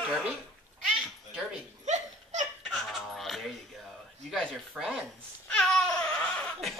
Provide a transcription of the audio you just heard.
Derby? Derby. Oh, there you go. You guys are friends.